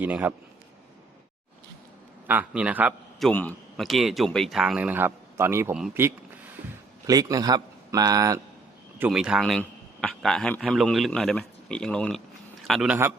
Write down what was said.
นะครับ อ่ะนี่นะครับ จุ่มเมื่อกี้จุ่มไปอีกทางหนึ่งนะครับ ตอนนี้ผมพลิกนะครับ มา จุ่มอีกทางหนึ่งอ่ะกะให้มันลงลึกๆหน่อยได้ไหมนี่ยังลงนี่อ่ะดูนะครับ